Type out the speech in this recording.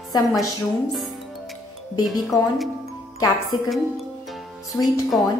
Some mushrooms, baby corn, capsicum, sweet corn.